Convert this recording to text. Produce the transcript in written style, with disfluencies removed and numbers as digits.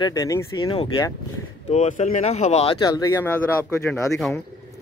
Entertaining scene हो गया। तो असल में ना हवा चल रही है, मैं ज़रा आपको झंडा दिखाऊं।